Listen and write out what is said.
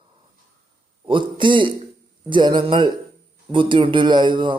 ഒത്തിരി ജനങ്ങൾ ബുദ്ധിമുട്ടിലായത്.